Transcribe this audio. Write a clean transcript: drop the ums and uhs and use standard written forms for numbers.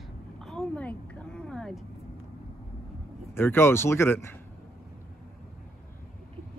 Oh my God. There it goes. Look at it.